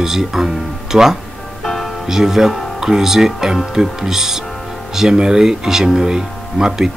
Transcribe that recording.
Jésus en toi. Je vais creuser un peu plus. J'aimerais et j'aimerais ma petite.